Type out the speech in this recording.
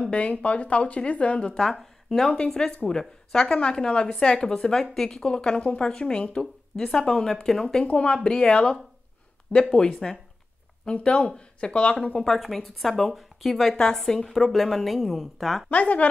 Também pode estar utilizando, tá? Não tem frescura. Só que a máquina lava e seca, você vai ter que colocar no compartimento de sabão, né? Porque não tem como abrir ela depois, né? Então, você coloca no compartimento de sabão que vai estar sem problema nenhum, tá? Mas agora